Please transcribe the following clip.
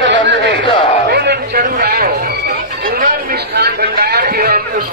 जरूर आओ। पूनम मिष्ठान भंडार एवं।